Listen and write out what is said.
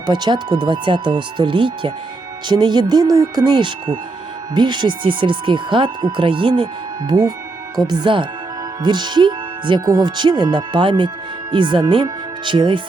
Початку ХХ століття чи не єдиною книжку більшості сільських хат України був Кобзар, вірші з якого вчили на пам'ять і за ним вчилися.